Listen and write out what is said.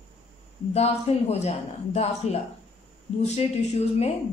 दाखिल हो जाना, दाखिला, दूसरे टिश्यूज़ में।